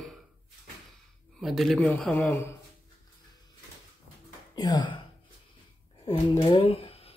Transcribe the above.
Madilim yung hamam. Yeah. And then,